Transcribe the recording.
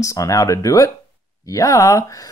On how to do it? Yeah.